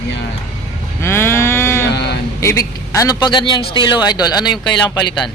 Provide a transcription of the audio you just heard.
Yan. Yan. Ibig, ano pa ganyang estilo, idol? Ano yung kailangang palitan?